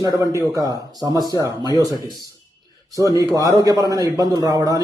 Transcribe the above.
ఒక సమస్య myositis. So నీకు ఆరోగ్యపరమైన ఇబ్బందులు రావడానికి.